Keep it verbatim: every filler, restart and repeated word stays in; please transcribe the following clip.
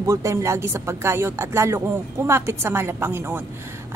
Time lagi sa pagkayod at lalo kong kumapit sa mahal na Panginoon.